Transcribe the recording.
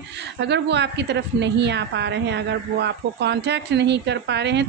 अगर वो आपकी तरफ नहीं आ पा रहे हैं, अगर वो आपको कांटेक्ट नहीं कर पा रहे हैं।